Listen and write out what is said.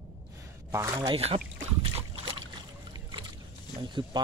ปลาอะไรครับ มันคือปลา